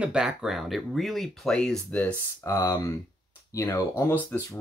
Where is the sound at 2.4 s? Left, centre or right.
Left.